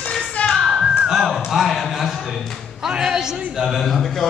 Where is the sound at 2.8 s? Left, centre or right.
Centre.